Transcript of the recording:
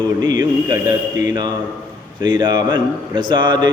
തോണിയും കടത്തിനാൻ. Sreeraman Prasada.